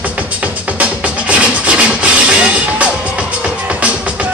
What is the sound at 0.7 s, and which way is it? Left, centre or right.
Music, right.